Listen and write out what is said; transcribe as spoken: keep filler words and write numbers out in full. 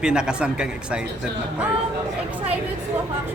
Pinaka saan kang excited na part? Um, excited po ako.